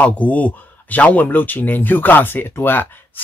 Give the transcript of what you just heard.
ကိုအရောင်းဝယ်မလုပ်ချင်တဲ့ Newcastle အတွက်။